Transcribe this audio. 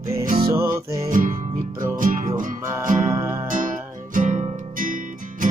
Peso de mi propio mal.